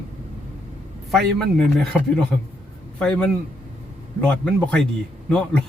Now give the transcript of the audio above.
ไฟมันนั่นแหมครับพี่น้อง ไฟมันหลอดมันบ่ค่อยดีเนาะ